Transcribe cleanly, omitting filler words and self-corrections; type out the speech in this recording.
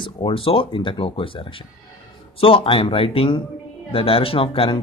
Also in the clockwise direction. So I am writing the direction of current.